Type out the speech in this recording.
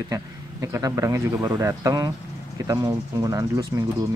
Ini karena barangnya juga baru datang, kita mau penggunaan dulu seminggu 2